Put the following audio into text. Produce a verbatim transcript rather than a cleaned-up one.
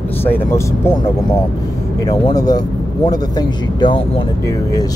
To say the most important of them all. You know, one of the one of the things you don't want to do is